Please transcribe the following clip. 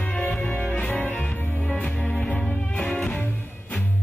(no speech)